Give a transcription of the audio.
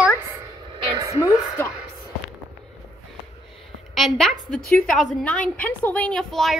And smooth stops. And that's the 2009 Pennsylvania Flyer.